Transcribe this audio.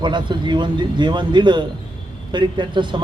कोणाचं जेवण दिलं तरी त्यांचं.